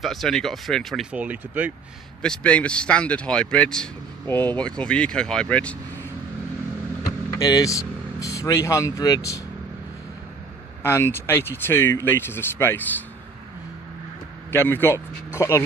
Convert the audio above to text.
That's only got a 324 litre boot. This being the standard hybrid, or what we call the EcoHybrid, it is 382 litres of space. Again, we've got quite a lot of